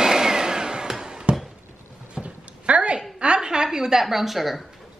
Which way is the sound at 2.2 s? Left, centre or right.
Right.